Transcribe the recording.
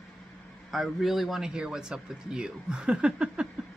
I really want to hear what's up with you.